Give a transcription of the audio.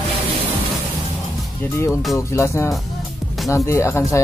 Jadi untuk jelasnya nanti akan saya